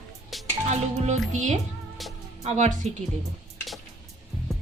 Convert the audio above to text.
আলুগুলো দিয়ে আবার সিটি দেব।